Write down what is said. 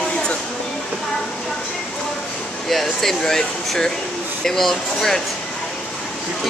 Pizza. Yeah, that seems right, I'm sure. Okay, well, we're at